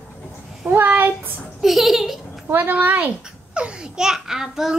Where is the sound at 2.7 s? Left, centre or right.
Right.